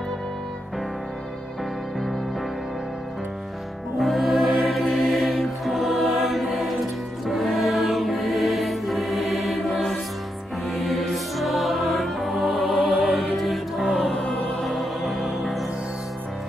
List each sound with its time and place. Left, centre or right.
4.0 s music: centre